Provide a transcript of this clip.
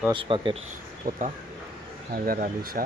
10 পাকের পোতা হায়দার আলী শাহ।